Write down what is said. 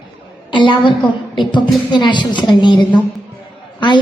എല്ലാവർക്കും റിപ്പബ്ലിക് ദിനാശംസകൾ നേരുന്നു.